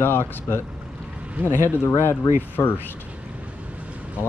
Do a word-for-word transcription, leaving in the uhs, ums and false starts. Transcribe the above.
Docks, but I'm gonna head to the Rad Reef first.